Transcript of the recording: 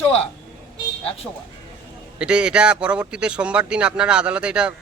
100 বার, 100 বার। এটা পরবর্তীতে সোমবার দিন আপনারা আদালতে এটা।